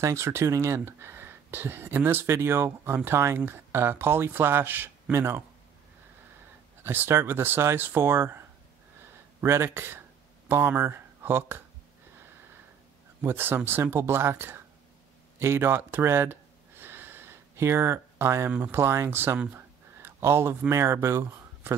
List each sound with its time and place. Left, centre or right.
0.0 s speech: right
6.8 s speech: right
13.2 s speech: right
15.3 s a sound: right
18.7 s speech: right